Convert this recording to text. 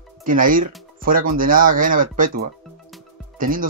Que Nair fuera condenada a cadena perpetua, teniendo